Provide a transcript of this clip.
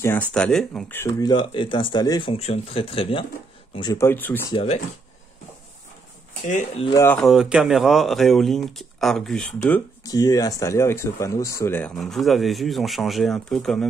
Qui est installé. Donc celui-là est installé, il fonctionne très très bien. Donc j'ai pas eu de soucis avec. Et la caméra Reolink Argus 2 qui est installée avec ce panneau solaire. Donc vous avez vu, ils ont changé un peu quand même.